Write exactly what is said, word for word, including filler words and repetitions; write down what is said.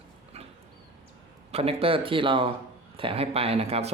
Connector ที่เราแถมให้ไปนะครับ